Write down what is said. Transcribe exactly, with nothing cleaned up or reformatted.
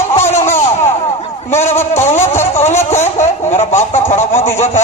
पालूंगा। मेरे पास दौलत है, दौलत है, मेरा बाप का थोड़ा बहुत इज्जत है।